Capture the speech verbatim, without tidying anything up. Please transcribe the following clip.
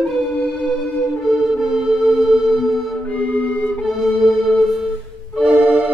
(no speech)